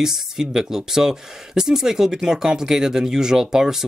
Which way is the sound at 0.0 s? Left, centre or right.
Centre.